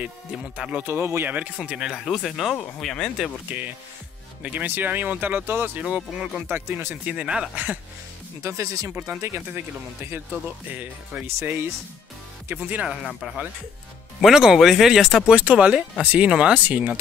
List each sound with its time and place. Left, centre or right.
0.0 s speech: centre
0.8 s speech: right
1.6 s speech: centre
3.4 s speech: right
5.8 s speech: centre
6.4 s speech: right
7.1 s speech: centre
8.4 s speech: right
8.9 s speech: right
10.7 s speech: centre
11.2 s speech: right
12.9 s speech: centre
15.3 s speech: centre